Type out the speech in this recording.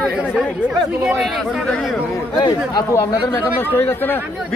আপু আপনাদের মেকআপ নষ্ট হয়ে যাচ্ছে না?